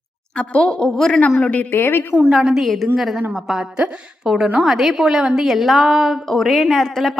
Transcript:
அப்போது ஒவ்வொரு நம்மளுடைய தேவைக்கு உண்டானது எதுங்கிறத நம்ம பார்த்து போடணும். அதே போல் வந்து எல்லா ஒரே நேரத்தில்.